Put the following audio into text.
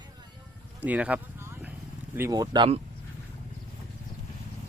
นี่นะครับ รีโมทดัม